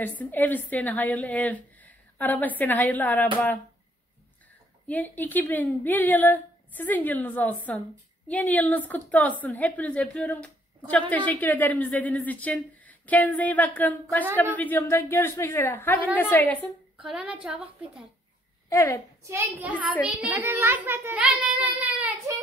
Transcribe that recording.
Versin. Ev isteyene hayırlı ev. Araba isteyene hayırlı araba. 2001 yılı sizin yılınız olsun. Yeni yılınız kutlu olsun. Hepinizi öpüyorum. Çok teşekkür ederim izlediğiniz için. Kendinize iyi bakın. Başka bir videomda görüşmek üzere. Havin de söylesin. Korona çabuk biter. Evet. Çünkü Bitsin. Havinin Like. No.